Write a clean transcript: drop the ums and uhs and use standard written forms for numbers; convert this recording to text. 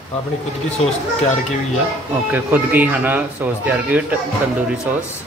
अपनी खुद की सॉस तैयार की हुई है। ओके, खुद की है ना सॉस तैयार की हुई, तंदूरी सॉस।